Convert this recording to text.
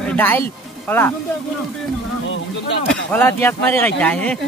ডাইল, OLA. OLA পিয়াজ মারি খাইতা, হ্যাঁ?